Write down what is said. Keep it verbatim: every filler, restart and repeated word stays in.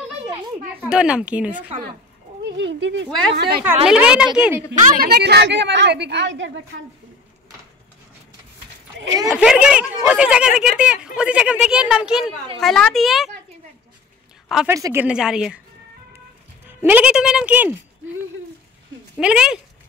दो नमकीन उसको मिल गई। नमकीन हमारे बेबी की। इधर बैठा। फिर गिरी, उसी जगह से गिरती है, उसी जगह। देखिए नमकीन फैला दी है और फिर से गिरने जा रही है। मिल गई तुम्हें नमकीन? मिल गई।